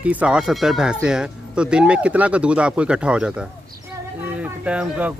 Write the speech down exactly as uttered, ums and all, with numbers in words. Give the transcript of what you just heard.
की साठ सत्तर भैंसें हैं, तो दिन में कितना का दूध आपको इकट्ठा हो जाता है? एक टाइम का।